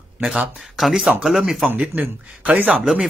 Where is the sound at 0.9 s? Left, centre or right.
Centre.